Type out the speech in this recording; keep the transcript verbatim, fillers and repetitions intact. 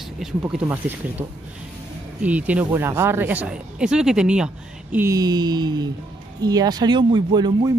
Es un poquito más discreto. Y tiene buen agarre. Es- Eso es lo que tenía. Y, y ha salido muy bueno, muy,